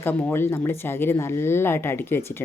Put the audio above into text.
മുകളിൽ നമ്മൾ ചകിരി നല്ലതായിട്ട് അടുക്കി വെച്ചിട്ടുണ്ട്.